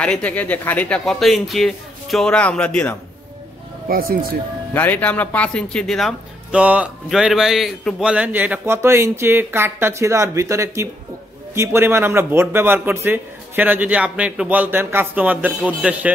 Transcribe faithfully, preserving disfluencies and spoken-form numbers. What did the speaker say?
গাড়ি থেকে যে খাড়িটা কত ইঞ্চি চৌড়া আমরা দিলাম? পাঁচ ইঞ্চি। গাড়িটা আমরা পাঁচ ইঞ্চি দিলাম। তো জহির ভাই একটু বলেন যে এটা কত ইঞ্চি কাঠটা ছিল আর ভিতরে কি কি পরিমাণ আমরা বোর্ড ব্যবহার করছি, সেটা যদি আপনি একটু বলতেন কাস্টমারদেরকে উদ্দেশ্যে।